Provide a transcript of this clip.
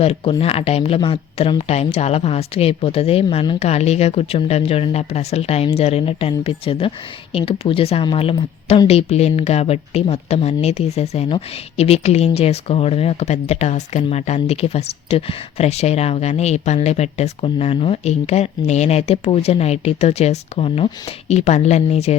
Work ఉన్న ఆ టైంలో మాత్రం టైం చాలా ఫాస్ట్గా అయిపోతుంది. మనం ఖాళీగా కూర్చుంటాం చూడండి, అప్పుడు అసలు టైం జరిగినట్టు అనిపించదు. ఇంకా పూజ సామాన్లు మొత్తం డీప్ క్లీన్ కాబట్టి మొత్తం అన్నీ తీసేసాను. ఇవి క్లీన్ చేసుకోవడమే ఒక పెద్ద టాస్క్ అనమాట. అందుకే ఫస్ట్ ఫ్రెష్ అయ్యి రావగానే ఈ పనులే పెట్టేసుకున్నాను. ఇంకా నేనైతే పూజ నైటీతో చేసుకోను, ఈ పనులన్నీ.